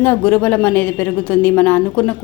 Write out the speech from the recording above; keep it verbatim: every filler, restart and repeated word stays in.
గురుబలం అనేది పెరుగుతుంది. మనం అనుకున్న.